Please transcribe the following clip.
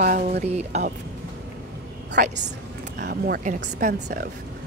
Quality of price, more inexpensive.